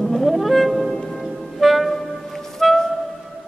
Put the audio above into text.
(no speech)